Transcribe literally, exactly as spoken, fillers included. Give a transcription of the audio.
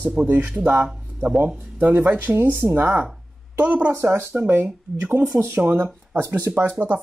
Poder estudar, tá bom? Então ele vai te ensinar todo o processo também de como funciona as principais plataformas.